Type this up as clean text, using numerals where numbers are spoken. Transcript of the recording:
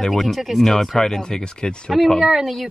They wouldn't. No, I probably didn't take his kids to a pub. We are in the